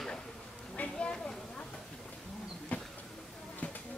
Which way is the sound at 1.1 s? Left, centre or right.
Left.